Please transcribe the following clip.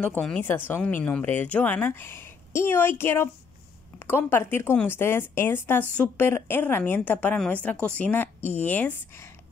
Con mi sazón. Mi nombre es Joana y hoy quiero compartir con ustedes esta super herramienta para nuestra cocina y es